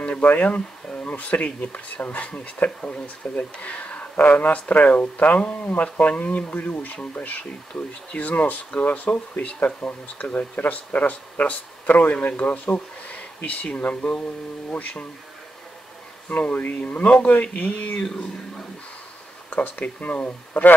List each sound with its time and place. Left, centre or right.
0.1 s speech: left
0.8 s speech: left
16.3 s speech: left
19.5 s speech: left